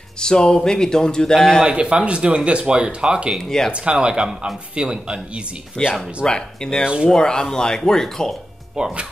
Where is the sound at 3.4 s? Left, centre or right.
Centre.